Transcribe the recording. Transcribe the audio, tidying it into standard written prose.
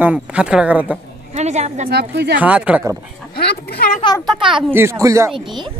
हाथ खड़ा करो तो। हाथ खड़ा करो। हाथ खड़ा करो तो का स्कूल जा।